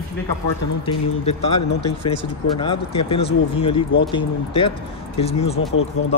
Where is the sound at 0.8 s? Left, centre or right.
Centre.